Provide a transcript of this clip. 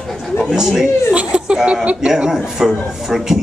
Obviously. Yeah, right, for a king.